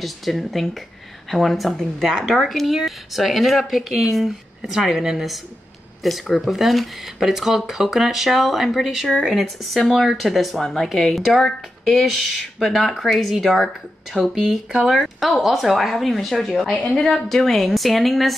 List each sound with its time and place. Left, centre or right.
0.0 s speech: centre